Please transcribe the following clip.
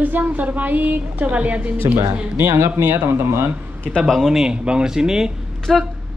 Yang terbaik, coba lihat ini. Coba. Ini anggap nih ya teman-teman, kita bangun nih, bangun di sini, cek.